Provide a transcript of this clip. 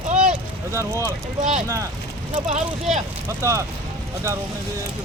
1016, 17, 18, 19, 20, 21.